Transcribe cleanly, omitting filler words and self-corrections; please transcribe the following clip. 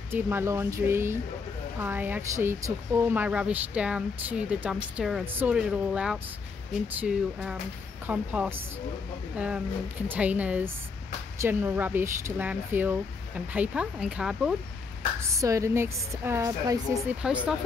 Did my laundry. I actually took all my rubbish down to the dumpster and sorted it all out into compost containers, general rubbish to landfill, and paper and cardboard. So the next place is the post office.